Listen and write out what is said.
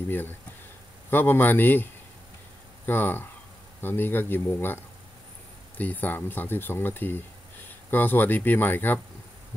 มีอะไร ก็ประมาณนี้ ก็ ตอนนี้ก็กี่โมงละ ตี 3:32 นาที ก็สวัสดีปีใหม่ครับ